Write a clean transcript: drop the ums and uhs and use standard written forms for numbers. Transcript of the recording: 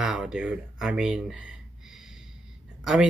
Wow, dude. I mean,